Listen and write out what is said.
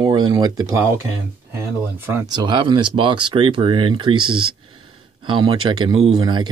More than what the plow can handle in front. So having this box scraper increases how much I can move, and I